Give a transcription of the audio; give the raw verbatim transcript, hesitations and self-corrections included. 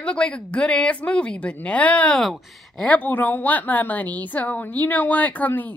It looked like a good ass movie, but no, Apple don't want my money. So you know what? Come the